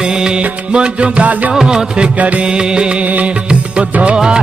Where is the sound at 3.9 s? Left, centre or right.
Right.